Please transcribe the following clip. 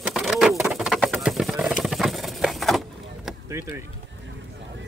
Oh. 3-3.